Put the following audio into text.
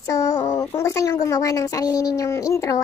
So, kung gusto niyo gumawa ng sarili ninyong intro,